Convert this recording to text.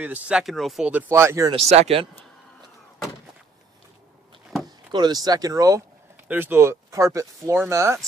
The second row folded flat here in a second. Go to the second row. There's the carpet floor mats.